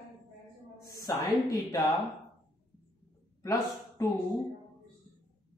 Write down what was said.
Sin theta plus 2.